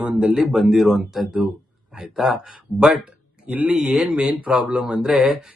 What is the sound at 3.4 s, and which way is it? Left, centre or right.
Speech, right.